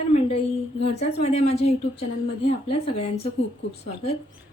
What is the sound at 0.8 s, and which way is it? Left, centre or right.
A woman's voice, left.